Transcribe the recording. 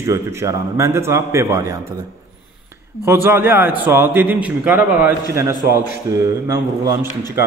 Göytürk yaranır. Məndə cavab B variantıdır. Xocalıya aid sual. Dediyim kimi Qarabağa aid 2 dənə sual düşdü. Mən vurğulamışdım ki,